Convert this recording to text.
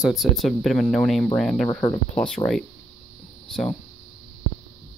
So it's a bit of a no-name brand. Never heard of Plusrite. So.